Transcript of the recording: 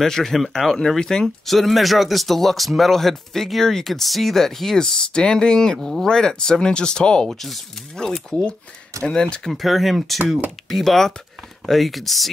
Measure him out and everything. So to measure out this deluxe Metalhead figure, you can see that he is standing right at 7 inches tall, which is really cool. And then to compare him to Bebop, you can see